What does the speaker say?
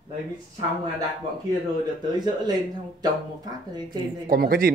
Đây xong là đặt bọn kia rồi được tới dỡ lên xong trồng một phát lên trên đây. Còn một cái gì?